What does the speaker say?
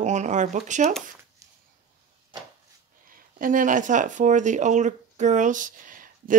On our bookshelf. And then I thought for the older girls,